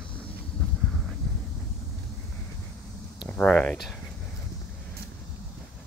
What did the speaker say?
All right.